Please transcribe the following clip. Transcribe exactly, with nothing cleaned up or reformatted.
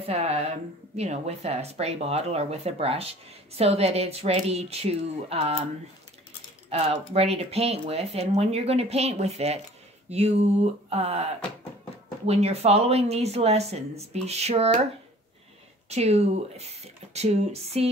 Um, you know, with a spray bottle or with a brush, so that it's ready to um, uh, ready to paint with. And when you're gonna paint with it, you, uh, when you're following these lessons, be sure to, to see.